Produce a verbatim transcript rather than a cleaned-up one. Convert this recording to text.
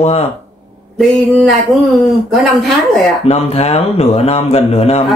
Ha? Đi nay cũng cỡ năm tháng rồi ạ. Năm tháng, nửa năm, gần nửa năm.